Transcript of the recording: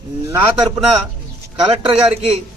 నా తరపున కలెక్టర్ గారికి.